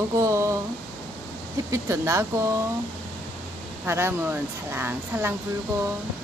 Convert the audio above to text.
오고 햇빛도 나고 바람은 살랑살랑 불고.